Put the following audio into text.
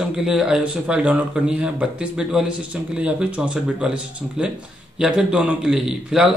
के लिए ISO file download करनी है, 32 बिट वाले सिस्टम के लिए या फिर 64 बिट वाले सिस्टम के लिए, या फिर दोनों के लिए ही। फिलहाल।